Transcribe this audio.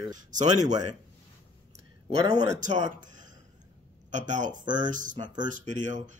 So anyway, what I want to talk about first is my first video.